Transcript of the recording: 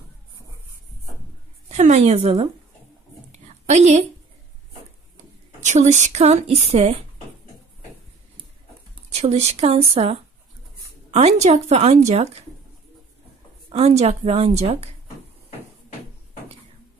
Hemen yazalım. Ali çalışkan ise, çalışkansa ancak ve ancak, ancak ve ancak.